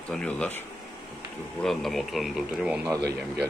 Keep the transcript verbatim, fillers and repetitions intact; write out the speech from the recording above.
Tanıyorlar. Dur, buranın da motorunu durdurayım. Onlar da yem gel.